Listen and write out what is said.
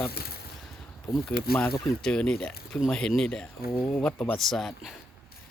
ผมเกิดมาก็เพิ่งเจอนี่แหละเพิ่งมาเห็นนี่แหละโอ้วัดประวัติศาสตร์